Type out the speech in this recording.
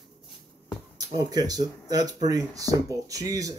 Okay, so that's pretty simple. Cheese